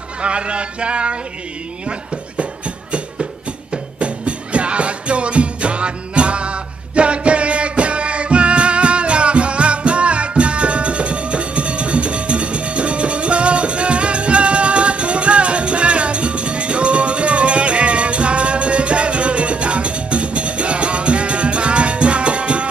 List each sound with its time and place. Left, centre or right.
0.2 s speech: right
1.9 s a sound: right
3.7 s music: right